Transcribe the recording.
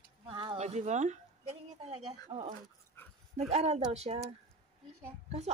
Wow. O, di ba? Galing niya talaga. Oo. Nag-aral daw siya. Hindi siya. Kaso